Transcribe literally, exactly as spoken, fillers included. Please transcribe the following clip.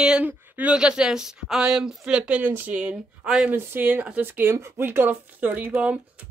Look at this. I am flipping insane. I am insane at this game. We got a thirty bomb.